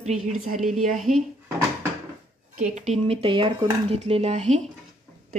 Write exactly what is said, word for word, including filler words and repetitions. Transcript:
Preheat झालेली आहे. Cake tin मी तयार करून घेतलेला आहे. तर.